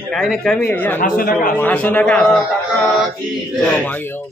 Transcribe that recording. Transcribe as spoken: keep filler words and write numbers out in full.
काही नाही, कमी आहे. हसू नका, हसू नका.